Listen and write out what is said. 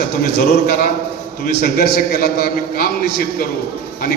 तुम्ही जरूर करा. तुम्ही संघर्ष केला तर आम्ही काम निश्चित करू आणि.